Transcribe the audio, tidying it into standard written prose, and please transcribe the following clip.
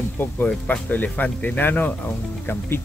Un poco de pasto elefante enano a un campito.